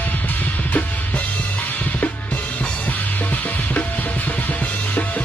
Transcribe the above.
(no speech)